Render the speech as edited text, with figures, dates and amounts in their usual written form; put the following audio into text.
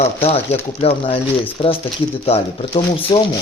Так, я купляв на AliExpress такі деталі. При тому всьому.